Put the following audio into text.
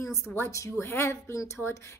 What you have been taught.